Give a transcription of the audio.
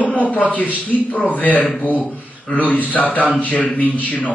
Poate știi proverbul lui Satan cel mincinos.